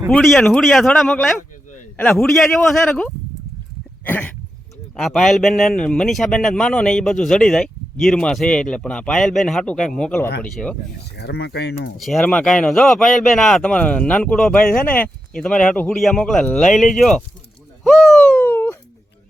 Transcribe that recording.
હુડિયા ને હુડિયા થોડા મોકલાય. એટલે હુડિયા જેવો છે રઘુ. આ પાયલબેન ને મનીષાબેન ને માનો ને એ બધું જડી જાય, ગીરમાં છે એટલે. પણ આ પાયલબેન હાટું કાંઈક મોકલવા પડશે હો. શહેરમાં કઈ નો. શહેરમાં કાંઈ ન. જો પાયલબેન, આ તમારો નાનકુડો ભાઈ છે ને, એ તમારે હાટું હુડિયા મોકલે, લઈ લેજો.